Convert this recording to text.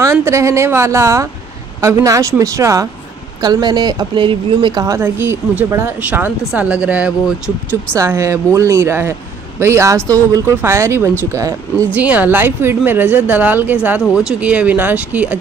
शांत रहने वाला अविनाश मिश्रा, कल मैंने अपने रिव्यू में कहा था कि मुझे बड़ा शांत सा लग रहा है, वो चुप चुप सा है, बोल नहीं रहा है। भाई आज तो वो बिल्कुल फायर ही बन चुका है। जी हाँ, लाइव फीड में रजत दलाल के साथ हो चुकी है अविनाश की।